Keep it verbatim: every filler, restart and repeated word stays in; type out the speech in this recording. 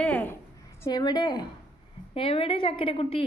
എവിടെ എവിടെ ചക്കരക്കുട്ടി?